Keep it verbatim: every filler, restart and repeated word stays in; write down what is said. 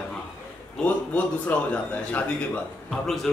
वो वो दूसरा हो जाता है शादी के बाद। आप लोग।